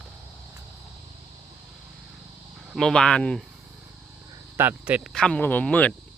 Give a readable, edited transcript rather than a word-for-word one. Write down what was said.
เมื่อวาน ตัดเสร็จค่ำครับผมมืด